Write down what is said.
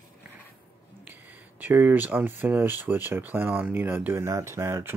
Interior's unfinished, which I plan on, you know, doing that tonight or